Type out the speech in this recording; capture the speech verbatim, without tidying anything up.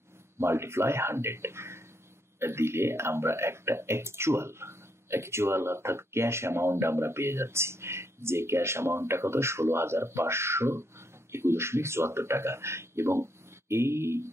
Multiply hundred দিলে আমরা একটা অ্যাকচুয়াল অ্যাকচুয়াল অর্থাৎ ক্যাশ অ্যামাউন্ট আমরা পেয়ে যাচ্ছি, যে ক্যাশ অ্যামাউন্টটা কত? ষোলো হাজার পাঁচশো একুশ দশমিক চুয়াত্তর টাকা। এবং এই